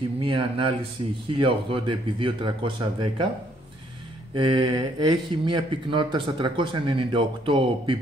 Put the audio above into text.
Μία ανάλυση 1080 x 2310. Έχει μία πυκνότητα στα 398.